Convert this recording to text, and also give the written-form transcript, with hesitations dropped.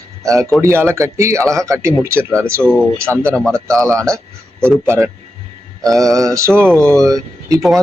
கொடியால் கட்டி அழகாக கட்டி முடிச்சிடுறாரு. ஸோ சந்தன மரத்தாலான ஒரு பரண். ஸோ இப்போ.